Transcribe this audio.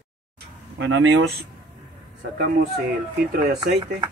Bueno amigos, sacamos el filtro de aceite.